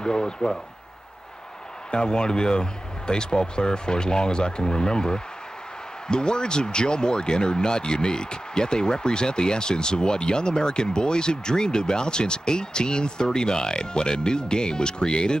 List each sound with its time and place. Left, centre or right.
0.0 s speech: left
1.9 s speech: left